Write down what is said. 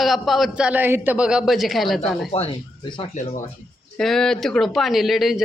बघा पाऊस चालू आहे इथं, बघा भजी खायला चालू आहे. पाणी लय साठलेलं मगाशी. तिकडं पाणी लय डेंजर.